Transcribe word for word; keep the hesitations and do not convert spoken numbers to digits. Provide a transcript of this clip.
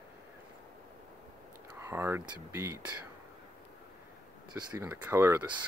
Hard to beat. Just even the color of the